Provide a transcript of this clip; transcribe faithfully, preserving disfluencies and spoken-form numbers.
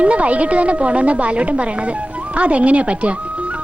ഇന്ന് വൈകിട്ട് തന്നെ പോണമെന്നാ ബാലോട്ടം പറയണത്. അതെങ്ങനെയാ പറ്റുക?